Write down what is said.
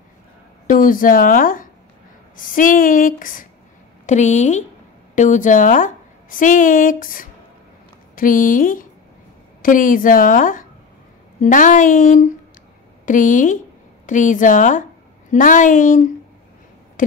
2 za 6, 3 2 za 6, 3 3 za 9, 3 3 za 9.